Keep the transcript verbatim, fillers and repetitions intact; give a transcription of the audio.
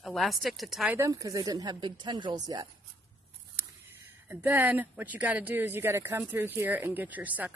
elastic to tie them because they didn't have big tendrils yet. And then what you gotta do is you gotta come through here and get your sucker.